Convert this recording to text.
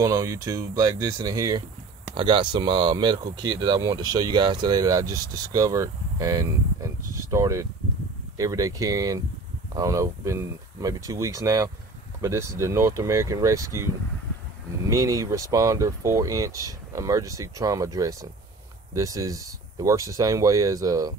Going on YouTube, Black Dissident here. I got some medical kit that I want to show you guys today that I just discovered and started everyday carrying. I don't know, been maybe 2 weeks now. But this is the North American Rescue Mini Responder 4-inch Emergency Trauma Dressing. It works the same way as a